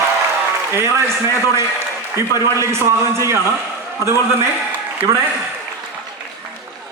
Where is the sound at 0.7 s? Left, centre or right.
Right.